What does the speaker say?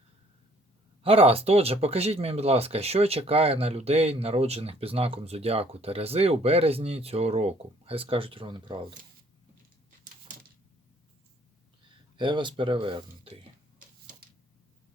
Гаразд, отже, покажіть мені, будь ласка, що чекає на людей, народжених під знаком зодіаку Терези у березні цього року. Хай скажуть ровно правду. Евас перевернутий.